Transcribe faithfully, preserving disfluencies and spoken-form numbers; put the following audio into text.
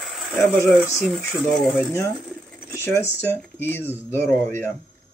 Я бажаю всім чудового дня, щастя і здоров'я.